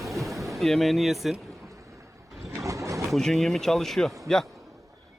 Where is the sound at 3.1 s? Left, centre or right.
Centre.